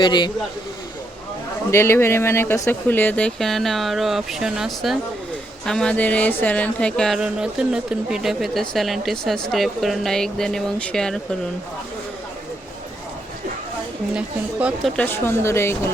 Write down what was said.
Delivery ম্যানের কাছে খুলে দেখে নেওয়ারও অপশন আছে। আমাদের এই চ্যানেল থেকে আরও নতুন নতুন ভিডিও পেতে চ্যানেলটি সাবস্ক্রাইব করুন, লাইক দেন এবং শেয়ার করুন। দেখেন কতটা সুন্দর এইগুলো।